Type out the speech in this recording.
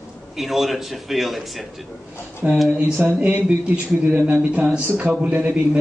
In order to feel accepted. İnsanın en büyük içgüdülerinden bir tanesi kabullenebilme.